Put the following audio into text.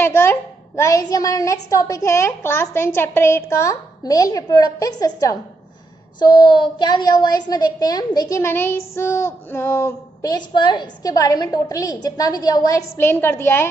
अगर गाइस ये हमारा नेक्स्ट टॉपिक है क्लास 10 चैप्टर 8 का male reproductive system. सो क्या दिया हुआ है इसमें देखते हैं। देखिए मैंने इस पेज पर इसके बारे में टोटली जितना भी दिया हुआ है एक्सप्लेन कर दिया है।